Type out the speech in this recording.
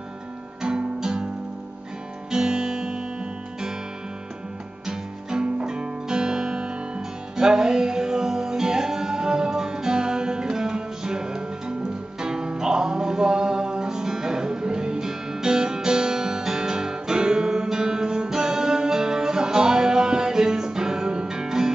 Pale yellow barnacle shell on a wash of pale green. Blue, blue, the highlight is blue.